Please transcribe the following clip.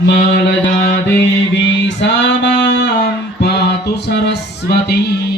మాలయా దేవి సా మాం పాతు సరస్వతీ.